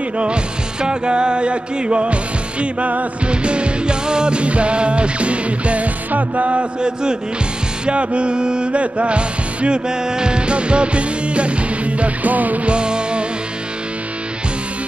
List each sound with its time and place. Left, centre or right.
0.2 s music: centre
12.7 s music: centre